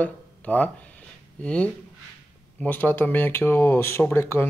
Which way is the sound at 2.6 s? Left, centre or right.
Left.